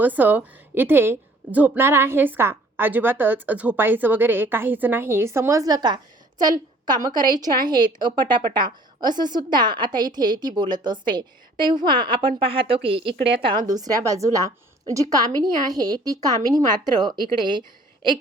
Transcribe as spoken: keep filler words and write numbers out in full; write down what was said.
असं इथे झोपणार आहेस का? अजिबातच झोपायचं वगैरे काहीच नाही, समजलं का? चल, कामं करायची आहेत पटापटा, असं सुद्धा आता इथे ती बोलत असते. तेव्हा आपण पाहतो की इकडे आता दुसऱ्या बाजूला जी कामिनी आहे ती कामिनी मात्र इकडे एक.